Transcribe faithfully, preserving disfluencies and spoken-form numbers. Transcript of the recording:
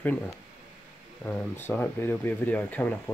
Printer. Um, so hopefully there'll be a video coming up on.